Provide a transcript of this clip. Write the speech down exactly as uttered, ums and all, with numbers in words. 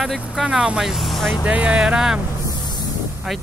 Aí com o canal, mas a ideia era... A ideia